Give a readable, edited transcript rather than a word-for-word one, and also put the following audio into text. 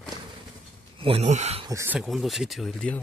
Bueno, pues segundo sitio del día.